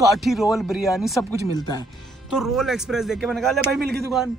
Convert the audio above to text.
काठी रोल, बिरयानी सब कुछ मिलता है। तो रोल एक्सप्रेस देख के मैंने कहा ले भाई मिल गई दुकान।